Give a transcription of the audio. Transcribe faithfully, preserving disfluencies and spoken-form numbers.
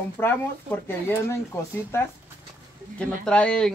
Compramos porque vienen cositas que nos traen.